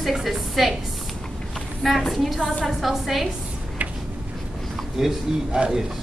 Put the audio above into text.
6 is seis. Max, can you tell us how to spell seis? S-E-I-S.